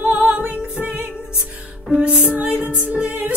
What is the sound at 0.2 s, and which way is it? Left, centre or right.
Music, right.